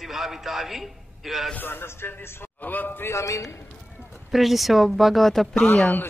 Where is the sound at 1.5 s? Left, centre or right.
Left.